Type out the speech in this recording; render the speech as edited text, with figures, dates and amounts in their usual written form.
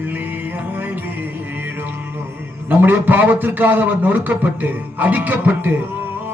நம்முடைய பாவத்திற்காக அவர் நொறுக்கப்பட்டு அடிக்கப்பட்டு.